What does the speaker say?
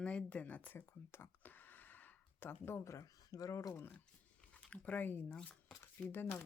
Не йде на цей контакт. Так, добре, беру руни. Україна піде на